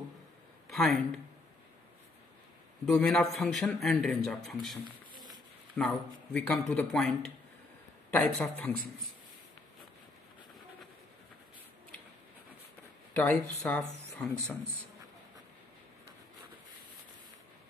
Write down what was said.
Find domain of function and range of function. Now we come to the point, types of functions. Types of functions.